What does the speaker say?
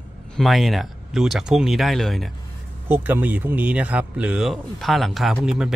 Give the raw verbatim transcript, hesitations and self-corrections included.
ไม่น่ะดูจากพวกนี้ได้เลยเนี่ย พวกกำมะหยี่พวกนี้นะครับ หรือผ้าหลังคาพวกนี้มัน